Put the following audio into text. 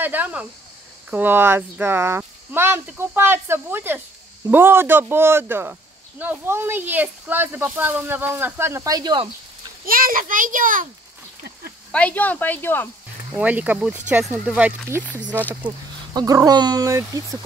Да, мам? Класс, да. Мам, ты купаться будешь? Буду, буду. Но волны есть. Классно, поплаваем на волнах. Ладно, пойдем. Яна, пойдем. Пойдем, пойдем. Олика будет сейчас надувать пиццу. Взяла такую огромную пиццу.